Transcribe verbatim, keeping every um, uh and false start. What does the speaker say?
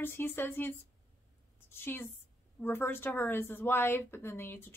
He says he's, she's refers to her as his wife, but then they use